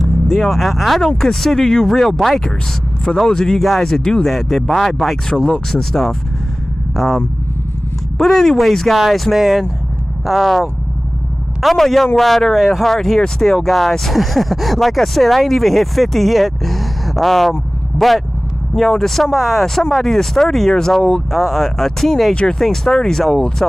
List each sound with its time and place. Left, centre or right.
0.3 s speech: centre
3.2 s speech: centre
22.3 s speech: left
22.6 s speech: centre